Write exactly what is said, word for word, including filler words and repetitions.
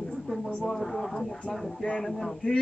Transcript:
Tung bò bò tôi không một lần che nó.